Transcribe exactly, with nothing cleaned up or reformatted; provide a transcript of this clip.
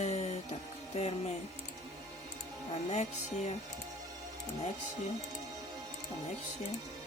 Е, так, терми. Анексія. Анексія. Анексія.